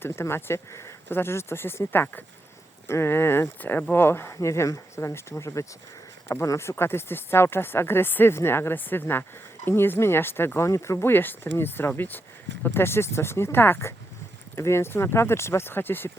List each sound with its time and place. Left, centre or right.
0.0 s speech: left
11.1 s speech: left